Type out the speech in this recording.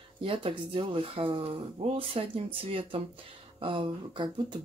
Я так сделала их волосы одним цветом, как будто